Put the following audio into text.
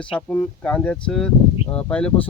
आपण कांद्याचं पहिल्यापासून.